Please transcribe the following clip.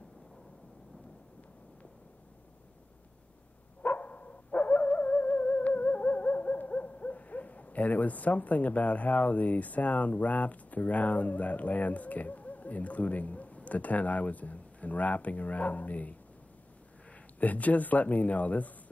And it was something about how the sound wrapped around that landscape, including the tent I was in, and wrapping around me, that just let me know this.